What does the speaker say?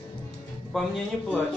По мне не плачь.